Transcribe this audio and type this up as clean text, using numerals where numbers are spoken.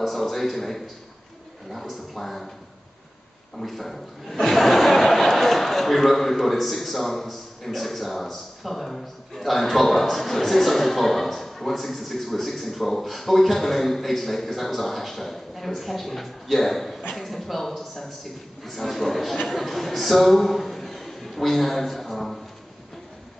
Ourselves 8 and 8, and that was the plan, and we failed. We wrote and recorded 6 songs in 6 hours. 12 hours. In 12 hours. So 6 songs in 12 hours. We weren't 6 and 6, we were 6 and 12. But we kept the name 8 and 8 because that was our hashtag. And it was catchy. Yeah. 6 and 12 just sounds stupid. It sounds rubbish. So we had